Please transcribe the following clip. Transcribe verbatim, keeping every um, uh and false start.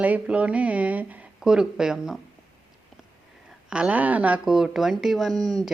లైఫ్లోనే కూరుకుపోయి ఉన్నాం. అలా నాకు ట్వంటీ వన్.